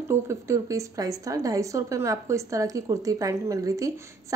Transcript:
250 rupees price था। 250 रुपये में आपको इस तरह की कुर्ती पैंट मिल रही थी।